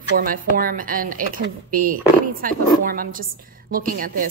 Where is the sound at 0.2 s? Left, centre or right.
Right.